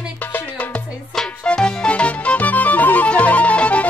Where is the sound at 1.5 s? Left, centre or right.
Centre.